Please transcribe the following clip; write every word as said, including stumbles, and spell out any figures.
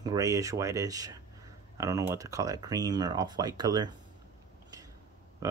Grayish, whitish. I don't know what to call that, cream or off-white color.